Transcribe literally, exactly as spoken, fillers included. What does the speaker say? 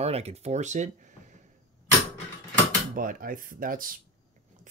I could force it, but I th- that's